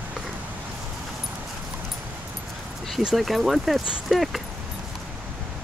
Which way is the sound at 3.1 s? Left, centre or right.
Centre.